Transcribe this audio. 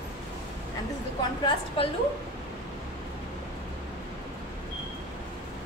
And this is the contrast pallu.